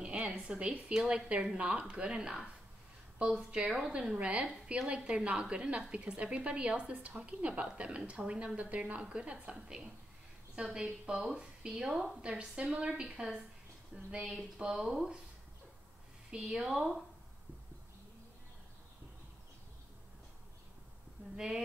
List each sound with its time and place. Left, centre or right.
0.0 s a woman's voice: right
3.3 s a woman's voice: centre
12.4 s a woman's voice: right
16.3 s speech: centre